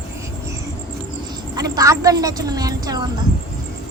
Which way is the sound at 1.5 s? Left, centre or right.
Centre.